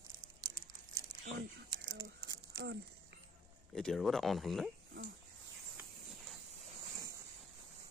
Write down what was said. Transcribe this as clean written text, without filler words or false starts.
এতিয়া ৰ'ব, অন হ'ল নে?